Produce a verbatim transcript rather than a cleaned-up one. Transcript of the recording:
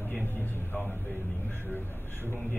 电梯井道呢被临时施工电。